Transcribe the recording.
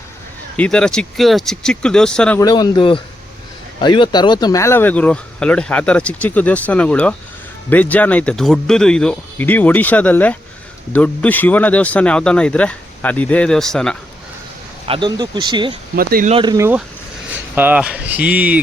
ಈ ಥರ ಚಿಕ್ಕ ಚಿಕ್ಕ ಚಿಕ್ಕ ದೇವಸ್ಥಾನಗಳೇ ಒಂದು 50-60 ಮೇಲವೆ ಗುರು. ಅಲ್ಲೋಡಿ, ಆ ಥರ ಚಿಕ್ಕ ಚಿಕ್ಕ ದೇವಸ್ಥಾನಗಳು ಬೇಜಾನ್ ಐತೆ. ದೊಡ್ಡದು ಇದು. ಇಡೀ ಒಡಿಶಾದಲ್ಲೇ ದೊಡ್ಡ ಶಿವನ ದೇವಸ್ಥಾನ ಯಾವ್ದಾನ ಇದ್ದರೆ ಅದು ಇದೇ ದೇವಸ್ಥಾನ. ಅದೊಂದು ಖುಷಿ. ಮತ್ತು ಇಲ್ಲಿ ನೋಡ್ರಿ ನೀವು, ಈ.